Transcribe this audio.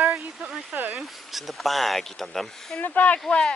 Where have you put my phone? It's in the bag, you dum-dum. In the bag where?